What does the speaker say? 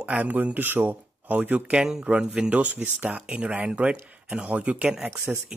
I am going to show how you can run Windows Vista in your Android and how you can access